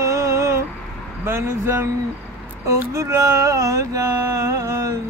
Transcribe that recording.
Beni sen öldüreceksin.